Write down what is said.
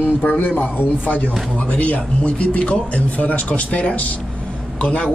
Un problema o un fallo o avería muy típico en zonas costeras con agua.